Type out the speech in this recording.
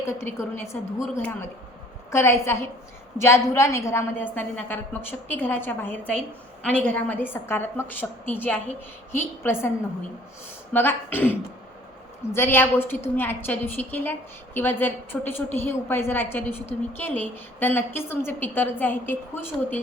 एकत्रित करून याचा धूर घरामध्ये करायचा आहे, ज्या धुराने घरामध्ये असणारी नकारात्मक शक्ती घराच्या बाहेर जाईल आणि घरामध्ये सकारात्मक शक्ती जी आहे ही प्रसन्न होईल. बघा, जर या गोष्टी तुम्ही आजच्या दिवशी केल्यात किंवा जर छोटे छोटे हे उपाय जर आजच्या दिवशी तुम्ही केले तर नक्कीच तुमचे पितर जे आहे ते खुश होतील.